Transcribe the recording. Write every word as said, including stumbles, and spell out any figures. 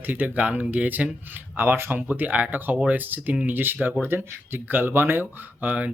থ্রিতে গান গেয়েছেন। আবার সম্প্রতি আর একটা খবর এসেছে, তিনি নিজে স্বীকার করেছেন যে গালবানেও।